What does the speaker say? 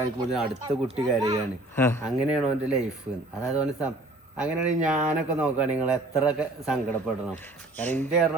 അടുത്ത കുട്ടി കരയാണ്. അങ്ങനെയാണ് അവന്റെ ലൈഫ്. അതായത് അവന് അങ്ങനെയാണെങ്കിൽ ഞാനൊക്കെ നോക്കുകയാണെങ്കിൽ നിങ്ങൾ എത്ര സങ്കടപ്പെടണം. കാരണം എന്റെ.